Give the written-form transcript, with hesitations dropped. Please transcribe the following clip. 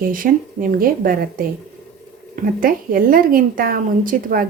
ನಿಮಗೆ ಬರುತ್ತೆ. ಮತ್ತು ಎಲ್ಲರಿಗಿಂತ ಮುಂಚಿತವಾಗಿ.